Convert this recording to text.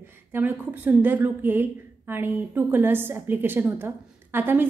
त्यामुळे खूप सुंदर लुक येईल आणि 2 कलर्स ॲप्लिकेशन होतं. आता मी.